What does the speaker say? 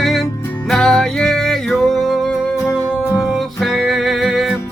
나의 요새.